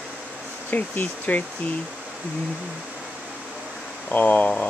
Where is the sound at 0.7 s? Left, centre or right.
Left.